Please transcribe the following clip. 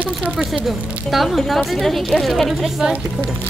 Como você não percebeu? Tá, mano, tava atrás da gente. Eu achei que era impressão.